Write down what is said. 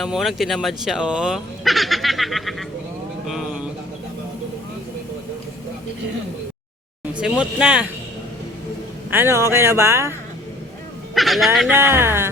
Mo, nagtinamad siya, oh. Simot na. Ano, okay na ba? Wala na.